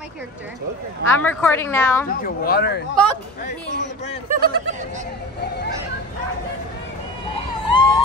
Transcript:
My character. I'm recording now. Drink your water. Fuck him.